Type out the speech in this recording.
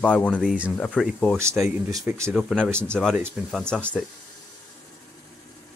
Buy one of these in a pretty poor state and just fix it up, and ever since I've had it, it's been fantastic.